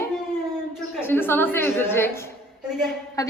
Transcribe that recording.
Çok Şimdi sana sevdirecek. Hadi gel. Hadi.